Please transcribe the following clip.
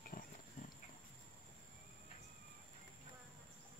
(no speech)